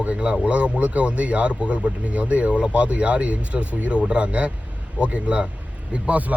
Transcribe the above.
ஓகேங்களா? உலகம் முழுக்க வந்து யார் புகழ்பெற்று நீங்கள் வந்து எவ்வளோ பார்த்து யார் யங்ஸ்டர்ஸ் உயிரை விடுறாங்க, ஓகேங்களா? பிக் பாஸில்.